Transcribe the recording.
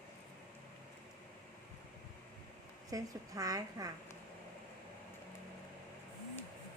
เส้นสุดท้ายค่ะ